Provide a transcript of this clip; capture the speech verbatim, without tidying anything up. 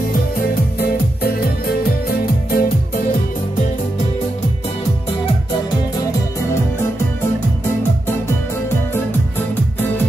(no speech)